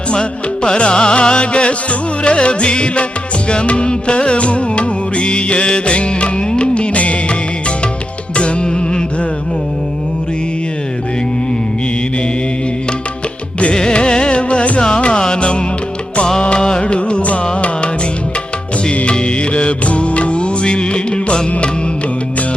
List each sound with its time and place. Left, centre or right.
0.1 s music: left
8.4 s music: left
13.9 s music: left
14.8 s carnatic music: left
15.4 s music: left
16.6 s music: left
16.8 s music: left
19.0 s music: left